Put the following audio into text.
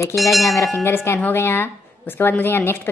देखिए गाइस यहाँ मेरा फिंगर स्कैन हो गया यहाँ। उसके बाद मुझे यहाँ नेक्स्ट पे।